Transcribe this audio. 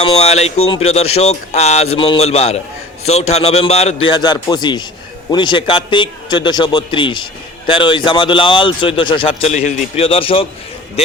আসসালামু আলাইকুম প্রিয় দর্শক, আজ মঙ্গলবার 4 নভেম্বর 2025, 19শে কার্তিক 1432, 13ই জামাদুল আওয়াল 1447 হিজরি। প্রিয় দর্শক,